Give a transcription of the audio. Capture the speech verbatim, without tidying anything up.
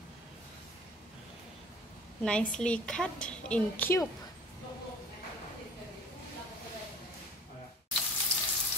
Nicely cut in cube.